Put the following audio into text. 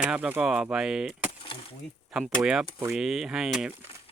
นะครับ แล้วก็เอาไป ทำปุ๋ย ทำปุ๋ยครับ ปุ๋ยให้